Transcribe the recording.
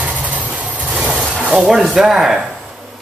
Oh, what is that?